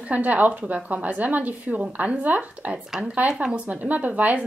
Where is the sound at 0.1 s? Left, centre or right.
Right.